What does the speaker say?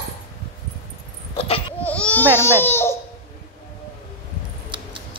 பாரு பாரு.